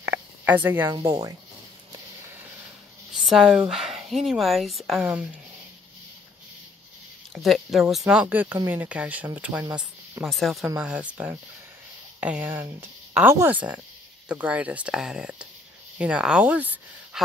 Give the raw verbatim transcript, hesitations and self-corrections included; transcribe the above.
as a young boy. So anyways, um, th- there was not good communication between my, myself and my husband, and I wasn't the greatest at it. You know, I was